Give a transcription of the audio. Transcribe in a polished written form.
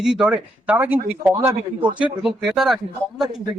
দরে তারা কিন্তু এই কমলা বিক্রি করছেন এবং ক্রেতারা সেই কমলা কিনতে।